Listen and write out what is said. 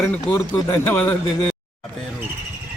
కోరుతూ ధన్యవాదాలు తెలియజేస్తున్నాను. నా పేరు.